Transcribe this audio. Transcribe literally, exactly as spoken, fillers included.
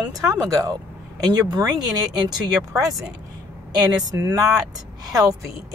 Time ago, and you're bringing it into your present, and it's not healthy.